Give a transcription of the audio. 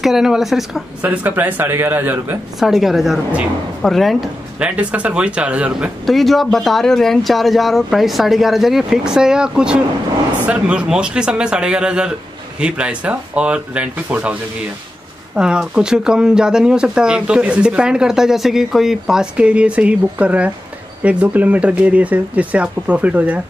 क्या रहने वाला सर इसका? सर इसका प्राइस 11,500 रुपये। 11,500 रुपये जी। और रेंट? रेंट इसका सर वही 4,000 रुपये। तो ये जो आप बता रहे हो रेंट 4,000 और प्राइस 11,500, ये फिक्स है या कुछ? सर मोस्टली सब में 11,500 ही प्राइस है और रेंट भी 4,000 ही है। कुछ कम ज़्यादा नहीं हो सकता? डिपेंड करता है, जैसे कि कोई पास के एरिए से ही बुक कर रहा है, 1-2 किलोमीटर के एरिए से, जिससे आपको प्रॉफिट हो जाए।